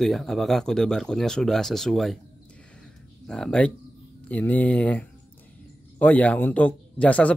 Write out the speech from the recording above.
Ya, apakah kode barcode-nya sudah sesuai. Nah, baik, ini, oh ya, untuk jasa.